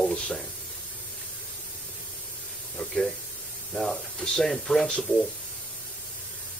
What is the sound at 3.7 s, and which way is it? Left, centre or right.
Speech, centre.